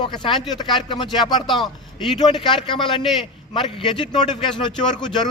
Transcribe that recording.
ఒక శాంతియుత కార్యక్రమం చేపడతాం. ఇటువంటి కార్యక్రమాలన్నీ మనకి గెజిట్ నోటిఫికేషన్ వచ్చే వరకు జరుగుతాయి.